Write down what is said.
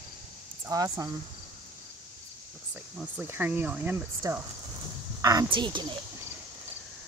It's awesome. Looks like mostly carnelian, but still, I'm taking it.